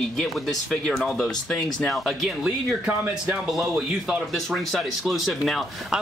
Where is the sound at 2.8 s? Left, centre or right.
Centre.